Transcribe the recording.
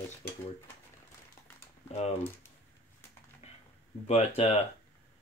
It's supposed to work. But.